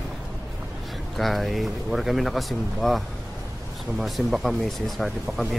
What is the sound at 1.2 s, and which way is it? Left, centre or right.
Speech, centre.